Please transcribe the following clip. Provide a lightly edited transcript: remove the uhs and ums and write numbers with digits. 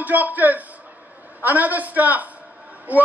Doctors and other staff who